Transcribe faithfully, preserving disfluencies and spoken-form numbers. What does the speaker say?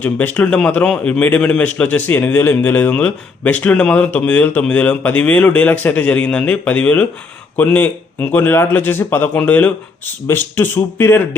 కొంచెం బెస్ట్లు ఉంటే మాత్రం మీడియం మీడియం బెస్ట్లు వచ్చేసి ఎనిమిది వేలు, ఎనిమిది వేల ఐదు వందలు. బెస్ట్లు ఉంటే మాత్రం తొమ్మిది వేలు, తొమ్మిది వేలు, పదివేలు డీలక్స్ అయితే జరిగిందండి పదివేలు. కొన్ని ఇంకొన్ని లాట్లు వచ్చేసి పదకొండు వేలు. Best superior.